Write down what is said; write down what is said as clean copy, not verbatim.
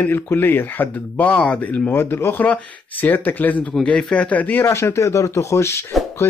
الكلية تحدد بعض المواد الأخرى سيادتك لازم تكون جاي فيها تقدير عشان تقدر تخش.